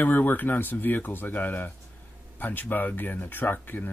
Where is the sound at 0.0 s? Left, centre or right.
Left.